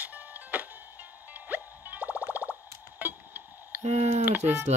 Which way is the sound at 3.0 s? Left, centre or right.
Right.